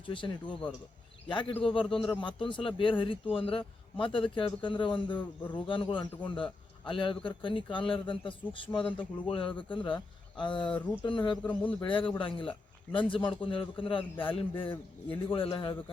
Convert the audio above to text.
Situation ಇಟ್ಕೋಬಾರ್ದು. ಯಾಕೆ ಇಟ್ಕೋಬಾರ್ದು ಅಂದ್ರೆ, ಮತ್ತೊಂದು ಸಲ ಬೇರೆ ಹರಿತು ಅಂದ್ರೆ ಮತ್ತೆ ಅದಕ್ಕೆ ಹೇಳ್ಬೇಕಂದ್ರೆ ಒಂದು ರೋಗಾಣುಗಳು ಅಂಟ್ಕೊಂಡು ಅಲ್ಲಿ ಹೇಳ್ಬೇಕಾದ್ರೆ ಕಣ್ಣಿಗೆ ಕಾಣಲಾರ್ದಂಥ ಸೂಕ್ಷ್ಮವಾದಂಥ ಹುಳುಗಳು ಹೇಳ್ಬೇಕಂದ್ರೆ ಆ ರೂಟನ್ನು ಹೇಳ್ಬೇಕಂದ್ರೆ ಮುಂದೆ ಬೆಳೆಯಾಗ ಬಿಡಂಗಿಲ್ಲ. ನಂಜು ಮಾಡ್ಕೊಂಡು ಹೇಳ್ಬೇಕಂದ್ರೆ ಅದು ಮ್ಯಾಲಿನ ಎಲೆಗಳೆಲ್ಲ ಹೇಳ್ಬೇಕಂದ್ರೆ.